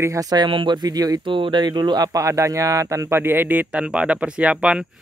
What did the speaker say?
Ciri khas saya membuat video itu dari dulu apa adanya, tanpa diedit, tanpa ada persiapan.